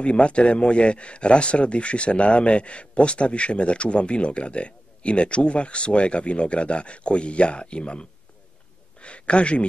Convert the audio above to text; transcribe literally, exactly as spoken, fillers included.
Matere moje, rasrdivši se name, postaviše me da čuvam vinograde i ne čuvah svojega vinograda koji ja imam. Kaži mi.